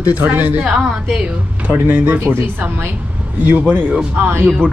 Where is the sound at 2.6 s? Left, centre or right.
Right.